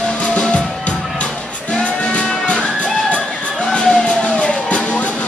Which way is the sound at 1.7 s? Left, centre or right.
Left.